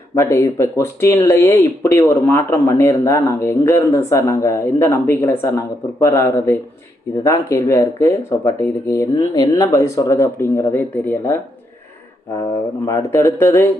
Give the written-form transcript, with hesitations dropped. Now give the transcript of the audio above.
But இப்போ கொஸ்டின்லேயே இப்படி ஒரு மாற்றம் பண்ணியிருந்தால் நாங்கள் எங்கேருந்து சார், நாங்கள் எந்த நம்பிக்கையில் சார் நாங்கள் ப்ரிப்பேர் ஆகிறது? இதுதான் கேள்வியாக இருக்குது. ஸோ பட் இதுக்கு என்ன பதில் சொல்கிறது அப்படிங்கிறதே தெரியலை. நம்ம அடுத்தடுத்தது.